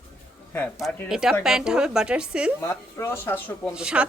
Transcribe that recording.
হ্যাঁ, পার্টি। এটা প্যান্ট হবে বাটার সিল্ক। মাত্র 750।